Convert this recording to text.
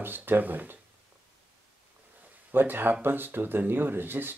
Doubled. What happens to the new resistor?